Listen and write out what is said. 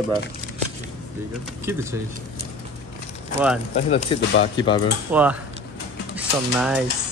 There you go. Keep the change. One. I should have tipped the barkeeper, bro. Wow, so nice.